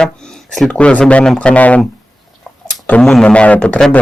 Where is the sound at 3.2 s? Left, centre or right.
Left.